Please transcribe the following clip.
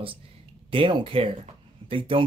They don't care. They don't.